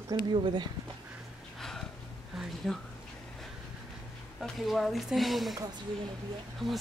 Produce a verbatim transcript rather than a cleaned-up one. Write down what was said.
It's gonna be over there. I know. Okay, well, at least I know where my classes are gonna be at.